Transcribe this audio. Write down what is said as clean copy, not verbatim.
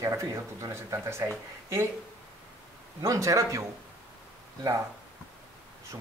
Era finito appunto nel 76 e non c'era più la